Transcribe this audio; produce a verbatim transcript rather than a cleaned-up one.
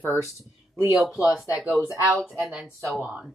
First Leo plus that goes out, and then so on.